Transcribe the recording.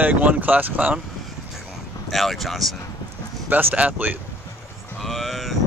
Tag one class clown. Alec Johnson. Best athlete.